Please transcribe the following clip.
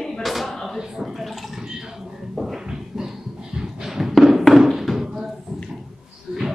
Über das machen, aber.